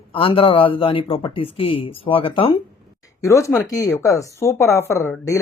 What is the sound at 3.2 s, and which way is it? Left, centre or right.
A woman's voice, left.